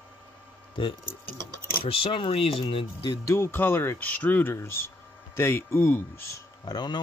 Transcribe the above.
For some reason, the dual color extruders, they ooze. I don't know.